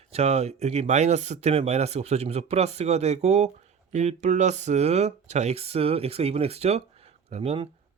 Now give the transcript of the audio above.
자, 여기 마이너스 때문에 마이너스가 없어지면서 플러스가 되고 1 플러스, 자, x가 2분의 x죠? 그러면